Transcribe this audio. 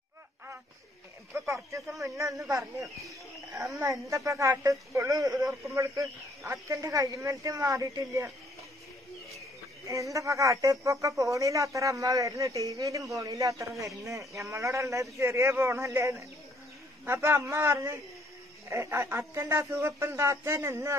ഇപ്പൊ കുറച്ചു ദിവസം മുന്നേ ഒന്ന് പറഞ്ഞു, അമ്മ എന്തപ്പ കാട്ട് സ്കൂള് തുറക്കുമ്പോഴേക്ക് അച്ഛന്റെ കൈമലത്ത് മാറിയിട്ടില്ല, എന്തപ്പ കാട്ട്, ഇപ്പൊ ഒക്കെ ഫോണിൽ അത്ര അമ്മ വരുന്നു, ടിവിയിലും ഫോണിലും അത്ര വരുന്നു, ഞമ്മളോടുള്ളത് ചെറിയ ഫോണല്ലേന്ന്. അപ്പൊ അമ്മ പറഞ്ഞു, അച്ഛന്റെ അസുഖം ഇപ്പൊ എന്താ, അച്ഛൻ എന്ന്.